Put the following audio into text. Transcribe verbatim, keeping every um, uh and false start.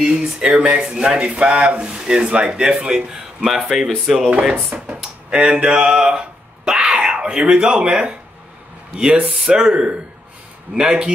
These Air Max ninety-five is, is like definitely my favorite silhouettes. And uh, bow, here we go, man. Yes, sir. Nike.